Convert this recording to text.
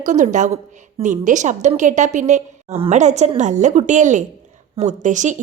ക്കുന്നുണ്ടാകും. നിന്റെ ശബ്ദം കേട്ടാ പിന്നെ നമ്മുടെ അച്ഛൻ നല്ല കുട്ടിയല്ലേ. മുത്തശ്ശി.